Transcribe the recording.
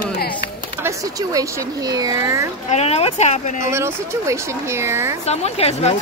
I have a situation here. I don't know what's happening. A little situation here. Someone cares about